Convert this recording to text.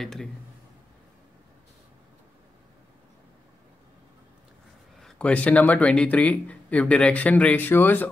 Question number 23. If direction ratios